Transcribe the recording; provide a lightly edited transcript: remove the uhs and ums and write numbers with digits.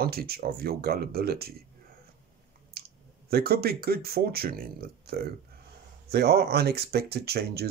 Advantage of your gullibility. There could be good fortune in it, though. There are unexpected changes.